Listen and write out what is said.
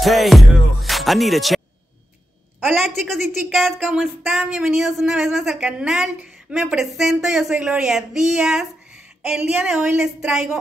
Hey, I need a change. Hola chicos y chicas, ¿cómo están? Bienvenidos una vez más al canal. Me presento, yo soy Gloria Díaz. El día de hoy les traigo